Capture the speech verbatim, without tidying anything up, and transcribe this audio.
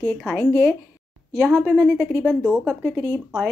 के खाएंगे। यहाँ पे मैंने तकरीबन दो कप के करीब ऑयल।